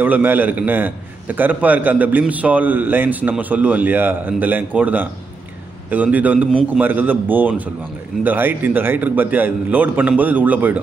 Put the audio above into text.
எவ்வளோ மேலே இருக்குன்னு. இந்த கருப்பாக இருக்க அந்த பிளிம்சால் லைன்ஸ் நம்ம சொல்லுவோம் இல்லையா, அந்த லைன் கோடு தான் இது வந்து. இதை வந்து மூக்கு மாதிரி இருக்கிறத போன்னு சொல்லுவாங்க. இந்த ஹைட் இருக்குது பார்த்தியா, இது லோட் பண்ணும்போது இது உள்ளே போயிடும்.